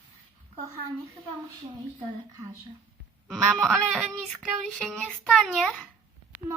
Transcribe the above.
Kochanie, chyba musimy iść do lekarza. Mamo, ale nic Klaudii się nie stanie. No.